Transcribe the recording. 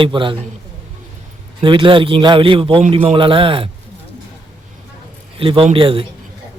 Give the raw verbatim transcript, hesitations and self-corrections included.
போகிறாங்க. இந்த வீட்டில் தான் இருக்கீங்களா? வெளியே போக முடியுமா உங்களால்? வெளியே போக முடியாது.